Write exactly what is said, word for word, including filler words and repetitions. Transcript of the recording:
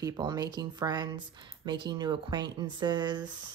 People, making friends, making new acquaintances.